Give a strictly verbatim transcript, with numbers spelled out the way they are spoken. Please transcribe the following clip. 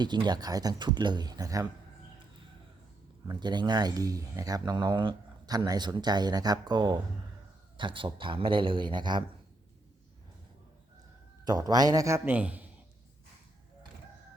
ที่จริงอยากขายทั้งชุดเลยนะครับ มันจะได้ง่ายดีนะครับ น้องๆท่านไหนสนใจนะครับ ก็ ทักสอบถามไม่ได้เลยนะครับ จอดไว้นะครับนี่